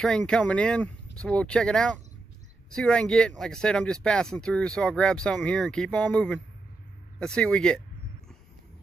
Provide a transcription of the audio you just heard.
Train coming in, so we'll check it out, see what I can get. Like I said, I'm just passing through, so I'll grab something here and keep on moving. Let's see what we get.